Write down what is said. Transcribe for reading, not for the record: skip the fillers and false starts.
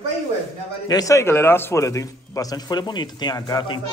E é isso aí, galera. As folhas, tem bastante folha bonita. Tem H, tem